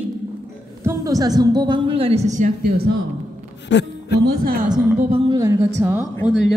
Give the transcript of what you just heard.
통도사 성보박물관에서 시작되어서 범어사 성보박물관을 거쳐 오늘.